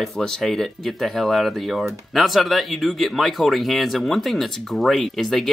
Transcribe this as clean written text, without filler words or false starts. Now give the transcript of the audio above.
Lifeless, hate it. Get the hell out of the yard. Now, outside of that, you do get mic holding hands, and one thing that's great is they